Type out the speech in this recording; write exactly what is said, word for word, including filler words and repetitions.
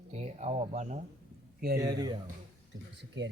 તે આવા બાના કેરી આવે. તે પછી કેરી.